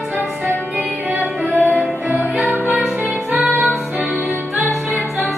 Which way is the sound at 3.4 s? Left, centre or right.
Centre.